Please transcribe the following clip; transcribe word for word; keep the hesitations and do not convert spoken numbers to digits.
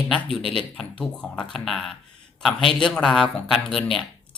นะอยู่ในเรือนพันธุของลัคนาทำให้เรื่องราวของการเงินเนี่ย